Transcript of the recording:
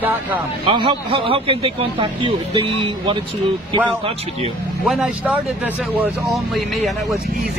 Com. How can they contact you if they wanted to keep in touch with you? When I started this, it was only me, and it was easy.